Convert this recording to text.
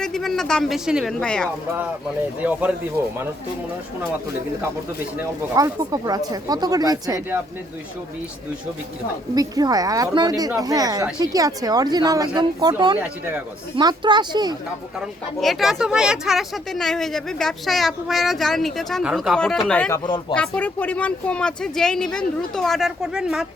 দিবেন না দাম বেশি নেবেন ভাইয়া? আমরা মানে যে অফারে দিব, মানুষ তো মনে হয় শোনা মাত্র নেবে, কিন্তু কাপড় তো বেশি নেই, অল্প কাপড়। অল্প কাপড় আছে। কত করে দিচ্ছেন? এটা আপনি 220, 200 বিক্রি হয়। বিক্রি হয়। আর আপনার সর্বনিম্ন আপনি 180। হ্যাঁ ঠিকই আছে, অরিজিনাল একদম কটন। 80 টাকা গজ। মাত্র 80। কাপড়, কারণ কাপড় এটা তো ভাইয়া ছাড়ার সাথে নাই হয়ে যাবে। ব্যবসায়ী আপু ভাইয়ারা যারা নিতে চান দ্রুত কারণ কাপড় তো নাই, অর্ডার করেন। কাপড় অল্প আছে। কাপড়ের পরিমাণ কম আছে, যেই নেবেন দ্রুত অর্ডার করবেন মাত্র।